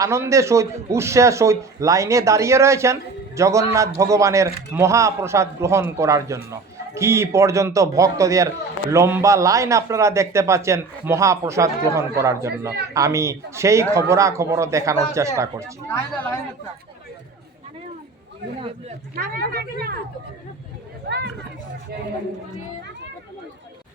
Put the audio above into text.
আনন্দের সহিত, উৎসাহের সহিত লাইনে দাঁড়িয়ে রয়েছেন জগন্নাথ ভগবানের মহাপ্রসাদ গ্রহণ করার জন্য। কি পর্যন্ত ভক্তদের লম্বা লাইন আপনারা দেখতে পাচ্ছেন মহাপ্রসাদ গ্রহণ করার জন্য। আমি সেই খবরাখবরও দেখানোর চেষ্টা করছি।